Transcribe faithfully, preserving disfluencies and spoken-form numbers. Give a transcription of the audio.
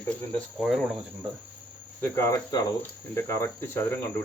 ഇതിന്റെ സ്ക്വയർ കൊണ്ടുവന്ന് വെച്ചിട്ടുണ്ട്. ഇത് കറക്റ്റ് അളവ്, ഇതിന്റെ കറക്റ്റ് ചതുരം കണ്ടുപിടിക്കും.